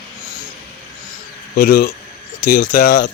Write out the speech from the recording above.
ഒരു തീർത്ഥ.